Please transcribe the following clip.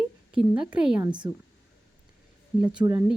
కింద క్రేయాన్స్. ఇలా చూడండి.